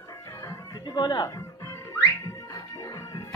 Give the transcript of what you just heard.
Sichi gola.